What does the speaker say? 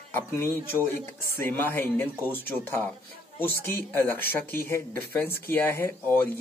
अपनी जो एक सीमा है, इंडियन कोस्ट जो था, उसकी रक्षा की है, डिफेंस किया है। और।